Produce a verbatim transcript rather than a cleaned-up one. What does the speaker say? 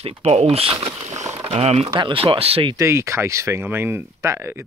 Bottles. Um, that looks like a C D case thing. I mean, that.